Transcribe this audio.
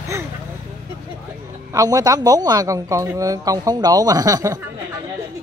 Ông mới 84 mà còn phong độ mà.